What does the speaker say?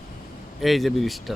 এই যে ব্রিজটা।